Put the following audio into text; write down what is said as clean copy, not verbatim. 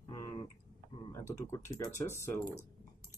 এতটুকু ঠিক আছে। সেল।